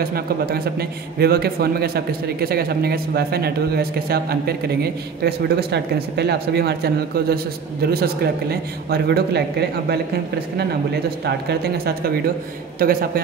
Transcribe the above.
मैं आपको बताऊंगा अपने वीवो के फ़ोन में कैसे आप किस तरीके से कैसे अपने guys wifi network guys कैसे आप अनपेयर करेंगे। तो इस वीडियो को स्टार्ट करने से पहले आप सभी हमारे चैनल को जरूर सब्सक्राइब कर लें और वीडियो को लाइक करें और bell icon press करना ना भूलें। तो स्टार्ट करते हैं आज का वीडियो। तो कैसे आपको।